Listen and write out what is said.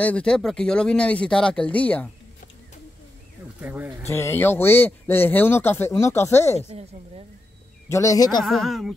De usted, porque yo lo vine a visitar aquel día. ¿Usted fue? Sí, yo fui, le dejé unos cafés. Yo le dejé café.